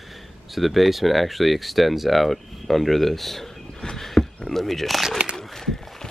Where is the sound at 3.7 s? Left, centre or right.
Centre.